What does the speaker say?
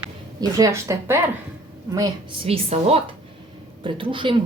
І вже аж тепер ми свій салат притрушуємо.